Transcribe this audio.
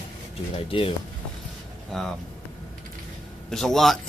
Do what I do. There's a lot.